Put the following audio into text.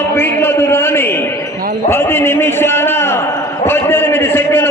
ఫీట్ల దూరాన్ని 10 నిమిషాల 18 సెకండ్ల.